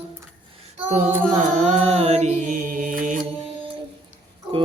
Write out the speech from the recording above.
তোমারি।